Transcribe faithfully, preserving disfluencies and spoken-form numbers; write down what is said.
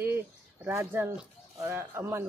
राजन और अमन।